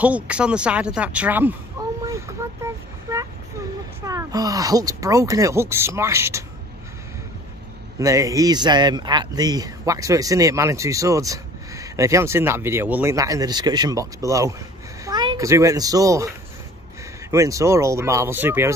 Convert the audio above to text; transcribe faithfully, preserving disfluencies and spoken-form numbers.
Hulk's on the side of that tram. Oh my god, there's cracks on the tram. Oh, Hulk's broken it. Hulk's smashed. And there, he's um, at the Waxworks, isn't he, at Man in Two Swords. And if you haven't seen that video, we'll link that in the description box below. Because we went and saw, we went and saw all the Marvel superheroes.